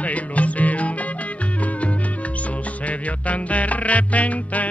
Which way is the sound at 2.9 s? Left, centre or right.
Left.